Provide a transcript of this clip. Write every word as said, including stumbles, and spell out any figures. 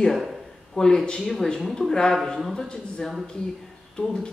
Coletivas muito graves. Não estou te dizendo que tudo que